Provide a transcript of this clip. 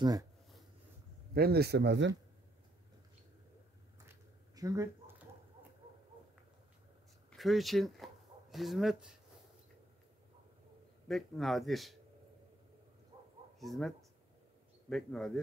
Ben de istemezdim. Çünkü köy için hizmet pek nadir. Hizmet pek nadir.